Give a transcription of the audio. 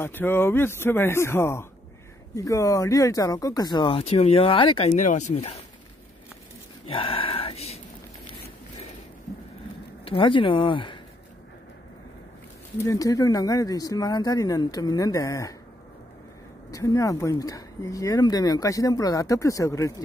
저 위에서 출발해서 이거 리얼자로 꺾어서 지금 여 아래까지 내려왔습니다. 야, 씨. 도라지는 이런 절벽 난간에도 있을 만한 자리는 좀 있는데 전혀 안 보입니다. 여름 되면 가시덤불로 다 덮여서 그럴지.